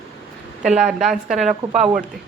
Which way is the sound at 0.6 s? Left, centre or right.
Centre.